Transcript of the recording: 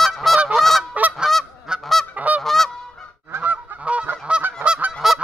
(no speech)